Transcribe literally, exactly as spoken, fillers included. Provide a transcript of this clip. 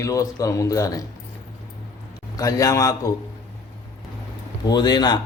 నీళ్ళు పోసుకోవాలి ముందుగానే. కళ్యామాకు, పుదీనా.